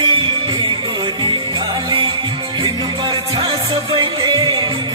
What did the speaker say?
ए गोरी काली हिँड्नुपर्छ सबैले।